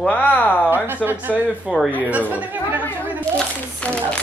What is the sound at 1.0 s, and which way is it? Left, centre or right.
Speech, right.